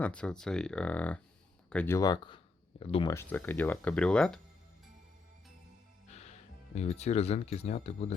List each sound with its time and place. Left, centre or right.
0.0 s speech: centre
6.1 s speech: centre